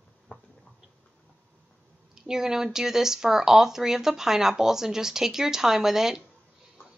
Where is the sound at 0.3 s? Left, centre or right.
Left.